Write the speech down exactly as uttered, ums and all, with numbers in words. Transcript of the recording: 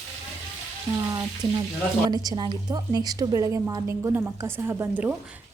ತಿನ್ನೋದು ತುಂಬಾ ಚೆನ್ನಾಗಿತ್ತು. ನೆಕ್ಸ್ಟು ಬೆಳಗ್ಗೆ ಮಾರ್ನಿಂಗು ನಮ್ಮ ಅಕ್ಕ ಸಹ ಬಂದರು.